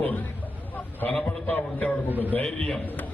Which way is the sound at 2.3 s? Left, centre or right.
Left.